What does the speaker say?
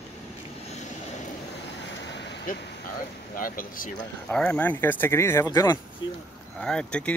Good. All right. All right, brother. See you around. All right, man. You guys take it easy. Have a good one. See you around. All right, take it easy.